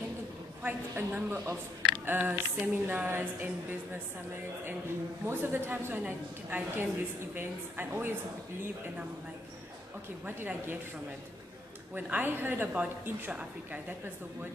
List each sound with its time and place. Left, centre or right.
0.6 s a woman's voice: right
5.2 s a woman's voice: right
10.2 s a woman's voice: right
11.9 s a woman's voice: right
13.3 s a woman's voice: centre